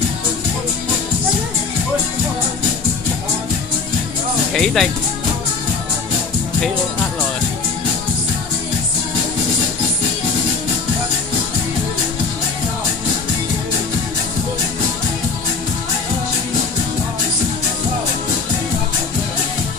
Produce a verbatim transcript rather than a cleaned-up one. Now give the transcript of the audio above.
企定，企定壓落嚟。